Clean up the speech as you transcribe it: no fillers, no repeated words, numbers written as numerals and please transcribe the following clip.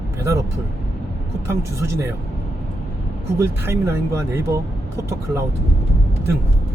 배달 어플, 쿠팡 주소지 내역, 구글 타임라인과 네이버 포토클라우드 등.